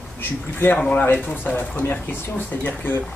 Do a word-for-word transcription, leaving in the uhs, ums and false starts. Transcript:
Je suis plus clair dans la réponse à la première question, c'est-à-dire que.